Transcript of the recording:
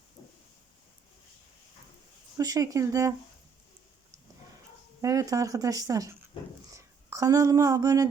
Bu şekilde. Evet arkadaşlar. Kanalıma abone